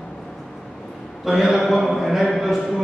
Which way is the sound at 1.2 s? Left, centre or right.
Centre.